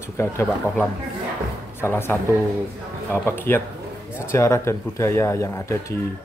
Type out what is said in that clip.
Juga ada Pak Kohlam, salah satu pegiat sejarah dan budaya yang ada di